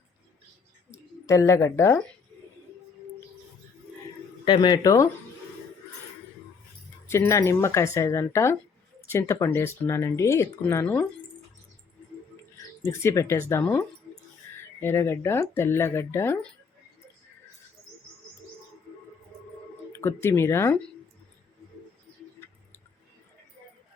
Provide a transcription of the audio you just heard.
తెల్లగడ్డ, టమాటో, చిన్న నిమ్మకాయ సైజ్ అంట చింతపండు వేసుకున్నానండి, ఎత్తుకున్నాను. మిక్సీ పెట్టేద్దాము. ఎర్రగడ్డ, తెల్లగడ్డ, కొత్తిమీర.